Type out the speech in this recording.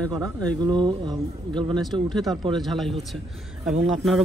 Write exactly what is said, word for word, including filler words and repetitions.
করা, এগুলো গ্যালভানাইজটা উঠে তারপরে ঝালাই হচ্ছে। এবং আপনারা।